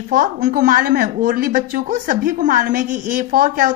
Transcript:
For उनको मालूम है, ओरली बच्चों को सभी को मालूम है कि ए फॉर क्या।